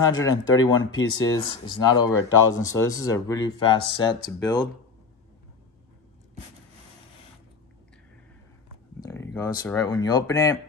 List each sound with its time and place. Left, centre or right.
0.0 s speech: centre
9.0 s speech: centre